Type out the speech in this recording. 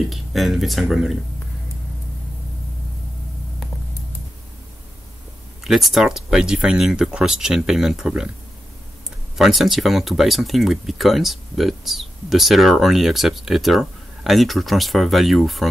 And Vincent Gramegna. Let's start by defining the cross-chain payment problem. For instance, if I want to buy something with bitcoins, but the seller only accepts Ether, I need to transfer value from